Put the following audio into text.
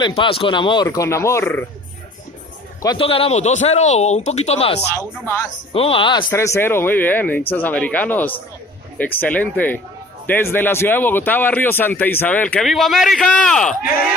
En paz, con amor, con amor. ¿Cuánto ganamos? ¿2-0 o un poquito más? A uno más. Uno más, 3-0, muy bien, hinchas americanos. Excelente. Desde la ciudad de Bogotá, barrio Santa Isabel. ¡Que viva América!